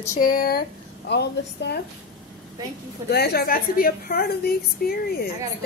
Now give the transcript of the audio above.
Chair, all the stuff. Thank you for Glad y'all got to be a part of the experience.